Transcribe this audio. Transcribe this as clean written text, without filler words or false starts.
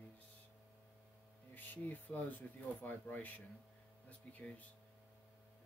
If she flows with your vibration, that's because